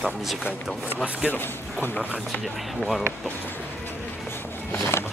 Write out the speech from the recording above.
短いと思いますけど、こんな感じで終わろうと思います。